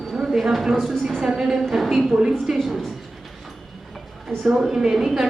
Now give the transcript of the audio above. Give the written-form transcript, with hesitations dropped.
They have close to 630 polling stations. So in any country.